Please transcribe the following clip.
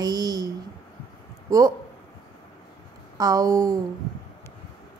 I O Au.